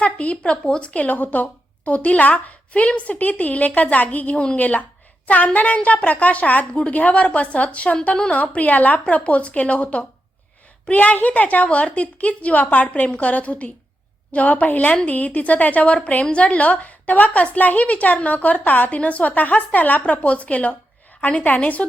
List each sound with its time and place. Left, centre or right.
0.0 s a woman's voice: left